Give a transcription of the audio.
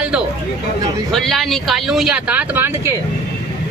दो, खुला निकालूं या दांत बांध के।